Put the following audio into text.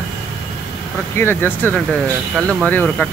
அப்புறம் கீழே ஜஸ்ட்டு ரெண்டு கல் மாதிரி ஒரு கட்டு.